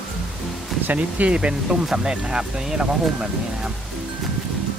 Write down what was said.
ชนิดที่เป็นตุ้มสำเร็จนะครับ ตัวนี้เราก็หุ้มแบบนี้นะครับ